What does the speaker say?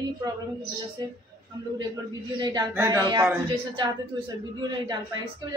Problem की वजह से हम लोग रेगुलर वीडियो नहीं डाल पाए, आपको जैसा चाहते थे वैसा वीडियो नहीं डाल पाए। इसकी वजह।